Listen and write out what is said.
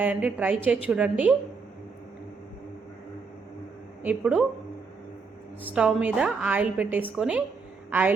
అండి, ట్రై చేసి చూడండి. ఇప్పుడు స్టవ్ మీద ఆయిల్ పెట్టేసుకొని ఆయిల్.